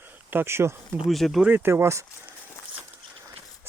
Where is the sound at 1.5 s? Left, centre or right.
Right.